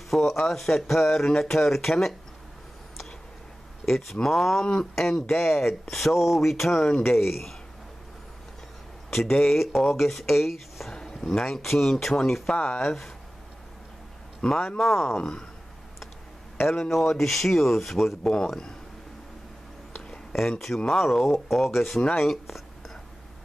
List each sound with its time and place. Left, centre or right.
0.1 s speech: centre
3.8 s speech: centre
9.1 s speech: centre
10.9 s speech: centre
12.5 s speech: left
12.8 s speech: centre
14.4 s speech: centre
14.8 s speech: centre
15.1 s speech: centre
16.9 s speech: centre
18.2 s speech: centre
20.3 s speech: centre